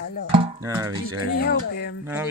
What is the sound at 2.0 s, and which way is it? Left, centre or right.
Speech, centre.